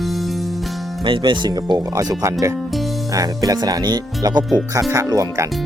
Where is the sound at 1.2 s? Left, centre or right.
Right.